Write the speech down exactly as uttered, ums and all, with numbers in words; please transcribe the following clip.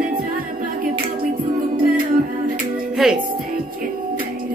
Hey.